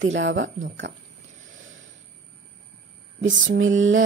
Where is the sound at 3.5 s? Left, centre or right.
Right.